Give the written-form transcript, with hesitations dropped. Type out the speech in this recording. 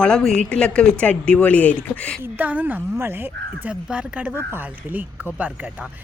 മോളെ വീട്ടിലൊക്കെ വെച്ച് അടിപൊളിയായിരിക്കും. ഇതാണ് നമ്മളെ ജബ്ബാർ കടവ് പാലത്തിലെ ഇക്കോ പാർക്ക് കേട്ടോ.